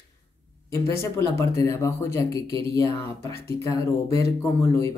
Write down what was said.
Empecé por la parte de abajo ya que quería practicar o ver cómo lo iba.